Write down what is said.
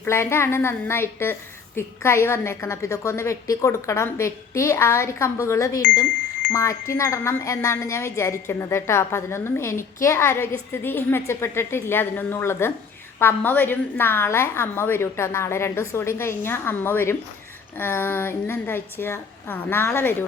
Plant ആണ് നന്നായിട്ട് തിക്കായി വന്നേക്കുന്നത്. അപ്പോൾ ഇതൊക്കെ ഒന്ന് വെട്ടി കൊടുക്കണം. വെട്ടി ആ ഒരു കമ്പുകൾ വീണ്ടും മാറ്റി നടണം എന്നാണ് ഞാൻ വിചാരിക്കുന്നത് കേട്ടോ. അപ്പം അതിനൊന്നും എനിക്ക് ആരോഗ്യസ്ഥിതി മെച്ചപ്പെട്ടിട്ടില്ല അതിനൊന്നും ഉള്ളത്. അപ്പം അമ്മ വരും നാളെ, അമ്മ വരും കേട്ടോ. നാളെ 2 ദിവസം കൂടിയും കഴിഞ്ഞാൽ അമ്മ വരും. ഇന്നെന്താ വെച്ചാൽ നാളെ വരും.